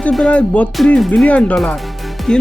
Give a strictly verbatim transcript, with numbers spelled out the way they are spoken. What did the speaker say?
প্রায় বত্রিশ billion dollar.